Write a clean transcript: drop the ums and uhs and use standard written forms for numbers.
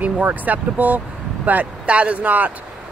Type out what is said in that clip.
Be more acceptable, but that is not